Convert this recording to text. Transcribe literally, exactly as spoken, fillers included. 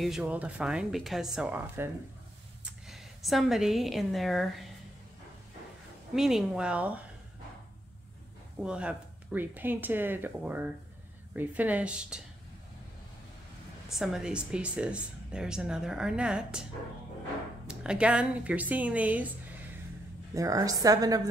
Usual to find because so often somebody in their meaning well will have repainted or refinished some of these pieces. There's another Arnette. Again, if you're seeing these, there are seven of them.